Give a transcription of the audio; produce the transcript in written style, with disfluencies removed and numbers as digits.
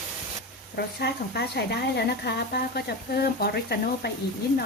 รสชาติของป้าใช้ได้แล้วนะคะ ป้าก็จะเพิ่มออริกาโนไปอีกนิดหน่อย